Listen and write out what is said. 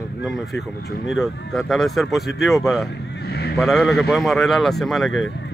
No me fijo mucho, miro tratar de ser positivo para ver lo que podemos arreglar la semana que